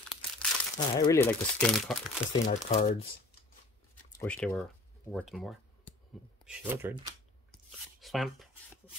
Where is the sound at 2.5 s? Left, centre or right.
Centre.